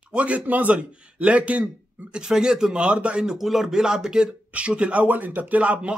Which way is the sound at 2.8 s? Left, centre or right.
Right.